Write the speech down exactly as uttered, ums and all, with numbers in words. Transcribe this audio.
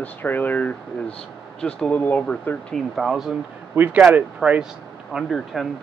This trailer is just a little over thirteen thousand dollars. We've got it priced under ten.